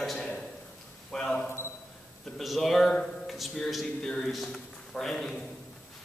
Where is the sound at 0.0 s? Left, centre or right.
Centre.